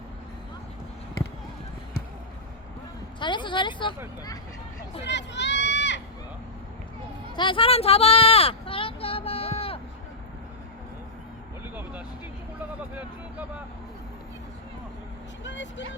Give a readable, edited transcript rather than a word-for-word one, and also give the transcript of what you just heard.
잘했어, 잘했어. 자, 사람 잡아. 사람 잡아. 멀리 가보자. 시진 쭉 올라가봐. 그냥 쭉 가봐.